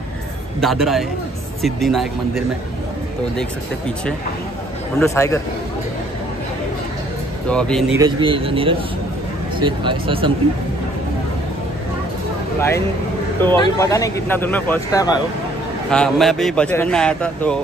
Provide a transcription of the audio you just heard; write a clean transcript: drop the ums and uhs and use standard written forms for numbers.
दादर आए सिद्धिविनायक मंदिर में, तो देख सकते हैं पीछे मुंडो साइकर। तो अभी नीरज भी है इधर। नीरज से ऐसा समथिंग लाइन तो अभी पता नहीं कितना दूर, मैं फर्स्ट टाइम आया हूँ। हाँ, मैं अभी बचपन में आया था तो।